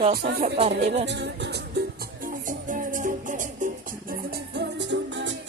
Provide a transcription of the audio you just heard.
Se fue para arriba.